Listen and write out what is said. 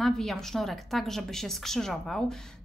Nawijam sznurek tak, żeby się skrzyżował.